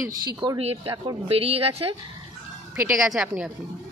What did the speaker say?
শিকড় ইয়ে পাকড় বেরিয়ে গেছে, ফেটে গেছে আপনি আপনি।